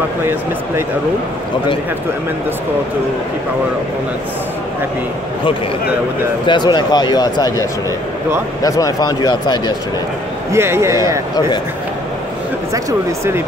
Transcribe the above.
Players misplayed a rule, and we have to amend the score to keep our opponents happy. Okay. With the That's when I caught you outside yesterday. What? That's when I found you outside yesterday. Yeah. Okay. It's actually really silly.